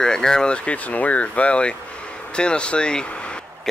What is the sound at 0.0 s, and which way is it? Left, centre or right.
Speech, centre.